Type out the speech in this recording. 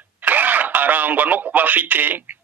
Arangwa no kuba afite.